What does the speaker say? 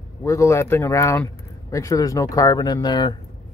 Wiggle that thing around, make sure there's no carbon in there.